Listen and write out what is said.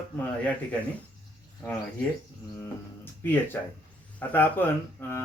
या ठिकाणी हे pH आहे. आता आपण